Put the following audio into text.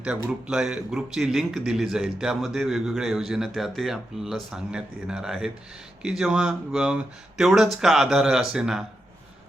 त्या ग्रुपची लिंक दिली जाईल. त्यामध्ये वेगवेगळ्या योजना त्यातही आपल्याला सांगण्यात येणार आहेत की जेव्हा तेवढंच का आधार असेना.